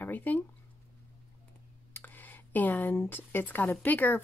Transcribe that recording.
Everything. And it's got a bigger